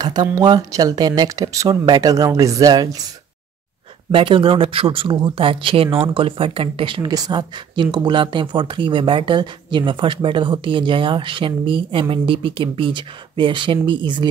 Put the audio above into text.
खत्म हुआ। चलते हैं next episode battle ground results. Battle ground episode शुरू होता है 6 non qualified contestant के साथ, जिनको बुलाते हैं for 3-वे बैटल, जिनमें फर्स्ट बैटल होती है जया, शेनबी, MNDP के बीच, वेयर शेनबी इजीली।